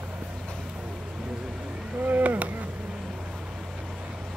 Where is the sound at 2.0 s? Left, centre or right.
Right.